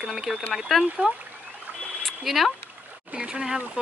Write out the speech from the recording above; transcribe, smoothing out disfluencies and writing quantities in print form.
Que no me quiero quemar tanto. You know? You're trying to have a